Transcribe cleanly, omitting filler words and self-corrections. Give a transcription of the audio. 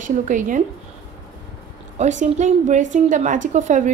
Occasion, or simply embracing the magic of every.